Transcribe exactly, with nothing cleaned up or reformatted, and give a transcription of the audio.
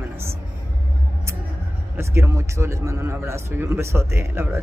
Los quiero mucho, les mando un abrazo y un besote. La verdad.